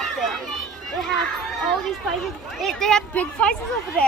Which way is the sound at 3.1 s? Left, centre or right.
Centre.